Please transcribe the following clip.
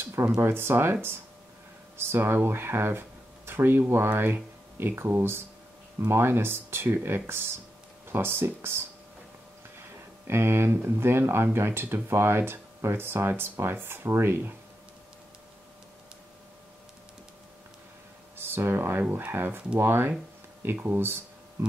From both sides. So I will have 3y equals minus 2x plus 6. And then I'm going to divide both sides by 3. So I will have y equals